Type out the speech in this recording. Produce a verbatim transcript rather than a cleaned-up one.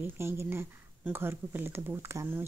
କାହିଁକିନା ଘରକୁ ଗଲେ ତ ବହୁତ କାମ।